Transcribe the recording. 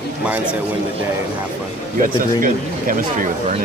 Mindset, win the day and have fun. You got the green chemistry with Vernon.